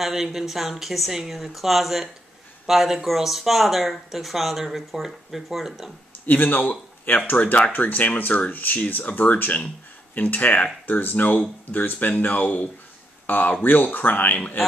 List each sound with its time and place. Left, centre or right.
0.0 s speech: centre
6.2 s speech: left